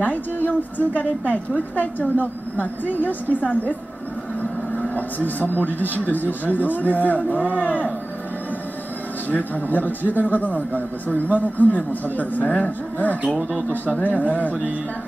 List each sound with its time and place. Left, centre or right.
0.0 s a man's voice: left
9.3 s a man's voice: left